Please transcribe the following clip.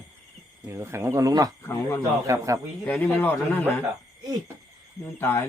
เดี๋ยวขังไว้ก่อนลุงเนาะ ขังไว้ก่อน ครับ ครับ แต่อันนี้มันรอดแล้วนั่นนะ นี่มันต๋าย